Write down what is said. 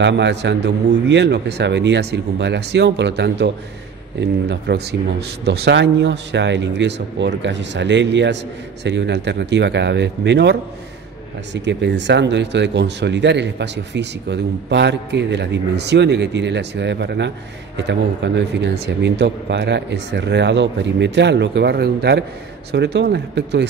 Va marchando muy bien lo que es Avenida Circunvalación, por lo tanto, en los próximos 2 años ya el ingreso por calle Salelias sería una alternativa cada vez menor. Así que pensando en esto de consolidar el espacio físico de un parque, de las dimensiones que tiene la ciudad de Paraná, estamos buscando el financiamiento para el cerrado perimetral, lo que va a redundar sobre todo en el aspecto de